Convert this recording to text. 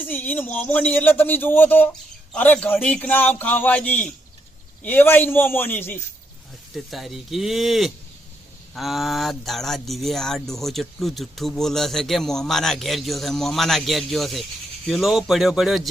In મોમોની એટલે તમે જુઓ તો અરે ઘડીક ના આમ ખાવા દી એવા ઈન મોમોની છે. હટ તારીખી આ દાડા દીવે આ ડોહો જેટલું જુઠ્ઠું બોલે છે કે મોમાના ઘેર ગયો છે, મોમાના ઘેર ગયો છે. પેલો પડ્યો પડ્યો.